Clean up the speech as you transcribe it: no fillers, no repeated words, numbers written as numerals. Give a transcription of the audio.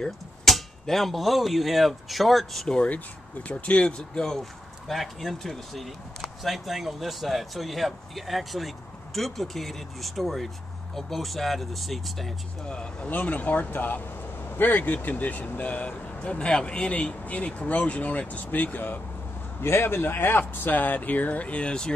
Down below you have chart storage, which are tubes that go back into the seating. Same thing on this side. So you actually duplicated your storage on both sides of the seat stanchions. Aluminum hardtop, very good condition. Doesn't have any corrosion on it to speak of. You have in the aft side here is your